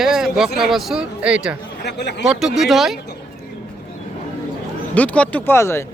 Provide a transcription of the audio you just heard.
বকনা বাছুর এইটা কতটুক দুধ হয়? দুধ কতটুক পাওয়া যায়?